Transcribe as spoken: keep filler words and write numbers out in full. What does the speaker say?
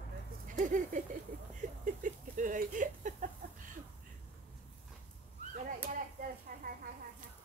Cười. Ra đây, ra đây, ra đây, hai hai hai hai hai.